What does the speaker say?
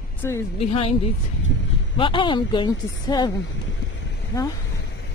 2 is behind it, but I am going to 7 now.